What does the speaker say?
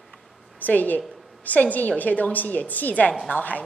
所以也圣经有些东西也记在你脑海。